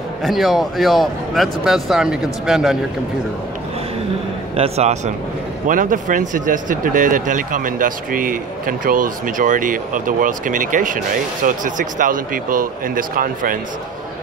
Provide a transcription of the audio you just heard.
And you'll that's the best time you can spend on your computer. That's awesome. One of the friends suggested today that telecom industry controls majority of the world's communication, right? So it's 6,000 people in this conference.